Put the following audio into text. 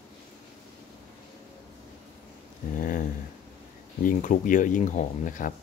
ยิ่งคลุกเยอะยิ่งหอมนะครับ